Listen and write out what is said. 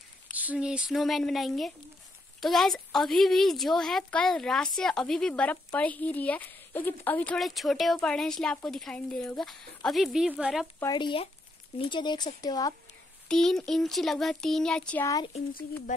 Snowman बनाएंगे। तो guys अभी भी जो है कल रात से अभी भी बर्फ पड़ ही रही है, क्योंकि अभी थोड़े छोटे वो पड़ रहे हैं इसलिए आपको दिखाई नहीं दे रहा होगा। अभी भी बर्फ पड़ रही है, नीचे देख सकते हो आप, 3 इंच लगभग 3 या 4 इंच की बर्फ।